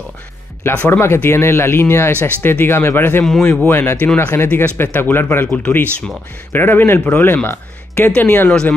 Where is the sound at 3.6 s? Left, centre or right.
Left.